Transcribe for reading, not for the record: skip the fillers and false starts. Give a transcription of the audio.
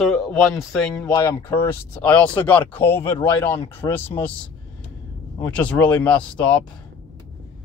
One thing why I'm cursed. I also got COVID right on Christmas, which is really messed up.